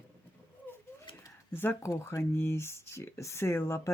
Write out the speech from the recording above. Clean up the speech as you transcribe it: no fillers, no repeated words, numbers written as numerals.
Закоханість, сила.